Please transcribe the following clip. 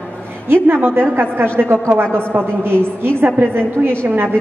Jedna modelka z każdego koła gospodyń wiejskich zaprezentuje się na